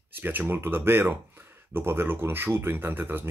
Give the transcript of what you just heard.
Spiace molto davvero, dopo averlo conosciuto in tante trasmissioni.